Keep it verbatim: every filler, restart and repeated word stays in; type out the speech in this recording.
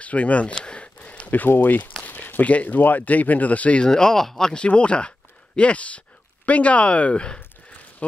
Three months before we, we get right deep into the season. Oh, I can see water. Yes, bingo.